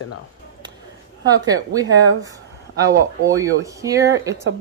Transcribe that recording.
Enough. Okay, we have our oil here. It's